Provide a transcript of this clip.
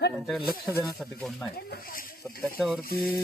त्यांच्याकडे लक्ष देण्यासाठी कोण नाही. तर त्याच्यावरती.